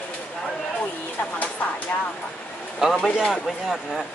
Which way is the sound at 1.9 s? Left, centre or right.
Left.